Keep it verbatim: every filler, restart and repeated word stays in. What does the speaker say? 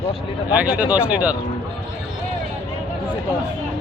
এক লিটার দশ লিটার।